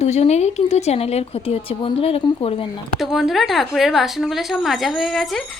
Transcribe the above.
দুজনেরই কিন্তু চ্যানেলের ক্ষতি হচ্ছে। বন্ধুরা, এরকম করবেন না। তো বন্ধুরা, ঠাকুরের বাসনগুলো সব মাজা হয়ে গেছে।